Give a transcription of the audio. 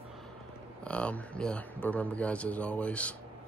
Yeah, but remember, guys, as always,